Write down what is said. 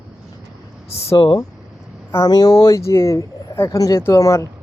so আমি ওই যে এখন যেহেতু আমার